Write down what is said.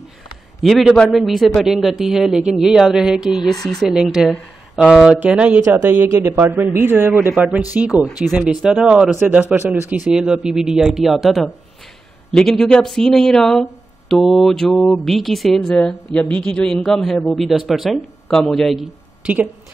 ये भी department B से पर्टेन करती है, लेकिन ये याद रहे कि ये सी से लिंक्ड है। कहना ये चाहता है ये कि डिपार्टमेंट बी जो है वो डिपार्टमेंट सी को चीज़ें बेचता था और उससे 10% उसकी सेल्स और PBDIT आता था, लेकिन क्योंकि अब सी नहीं रहा तो जो बी की सेल्स है या बी की जो इनकम है वो भी 10% कम हो जाएगी, ठीक है।